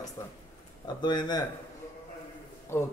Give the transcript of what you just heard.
చేస్తాను. అర్థమైందే? ఓకే.